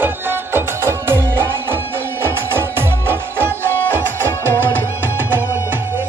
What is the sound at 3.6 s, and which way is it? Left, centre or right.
Music, left.